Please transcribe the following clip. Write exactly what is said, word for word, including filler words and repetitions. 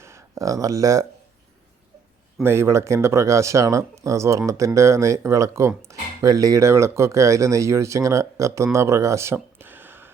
നല്ല നെയ് വിളക്കിന്റെ പ്രകാശമാണ്. സ്വർണത്തിന്റെ നെയ് വിളക്കും വെള്ളിയുടെ വിളക്കൊക്കെ അതിൽ നെയ്യൊഴിച്ചിങ്ങനെ കത്തുന്ന പ്രകാശം.